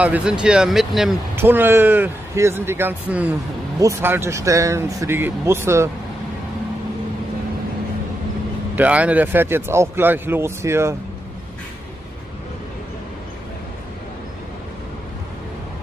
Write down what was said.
Wir sind hier mitten im Tunnel. Hier sind die ganzen Bushaltestellen für die Busse. Der eine, der fährt jetzt auch gleich los hier.